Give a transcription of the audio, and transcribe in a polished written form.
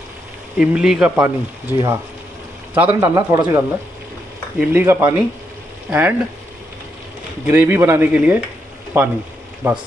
इमली का पानी, जी हाँ, ज़्यादा नहीं डालना, थोड़ा सा डालना है। इमली का पानी एंड ग्रेवी बनाने के लिए पानी, बस।